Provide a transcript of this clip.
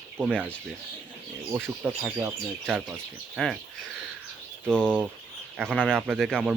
কমে আসবে। অসুখটা থাকে আপনার 4-5 দিন। হ্যাঁ, তো এখন আমি আপনাদেরকে আমার